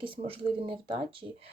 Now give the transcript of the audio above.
Якісь можливі невдачі.